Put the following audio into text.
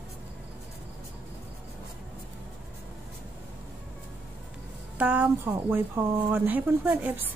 ตั้มขออวยพรให้เพื่อนๆ FC